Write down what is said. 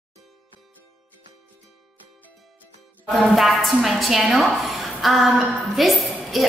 Welcome back to my channel.